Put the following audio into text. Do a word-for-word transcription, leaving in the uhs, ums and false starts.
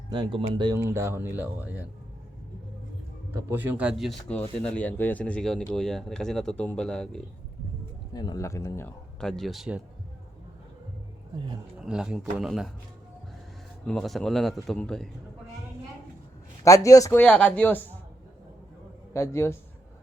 Ayan, gumanda yung dahon nila, oh, ayan. Tapos yung kadyos ko, tinalian ko yung sinisigaw ni Kuya. Kasi natutumba lagi. Ayan, ang laki na niya, oh. Kadyos yan. Ayan, ang laking puno na. Lumakas ang ulan, natutumba eh. Kadyos, Kuya, kadyos. Kadyos.